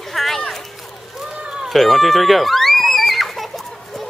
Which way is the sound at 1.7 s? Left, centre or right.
Centre.